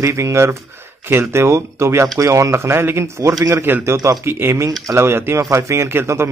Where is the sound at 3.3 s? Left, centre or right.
Right.